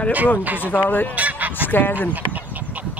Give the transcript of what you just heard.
Let it run because of all it scare them.